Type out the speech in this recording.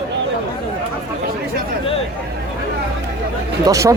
দর্শক।